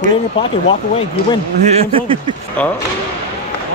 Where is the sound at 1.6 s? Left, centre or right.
Centre.